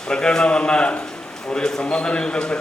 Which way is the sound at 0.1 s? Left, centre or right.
Centre.